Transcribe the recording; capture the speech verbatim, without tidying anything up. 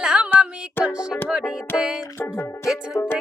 আমি কলসি ভরিতে, পেছন।